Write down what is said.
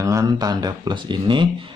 Dengan tanda plus ini.